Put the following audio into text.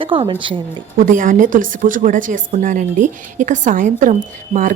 Comment చేయండి. ఉదయాన్నే తులసి పూజ కూడా చేసుకున్నానండి. ఇక సాయంత్రం.